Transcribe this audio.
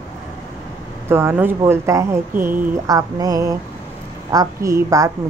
तो अनुज बोलता है कि आपने आपकी बात।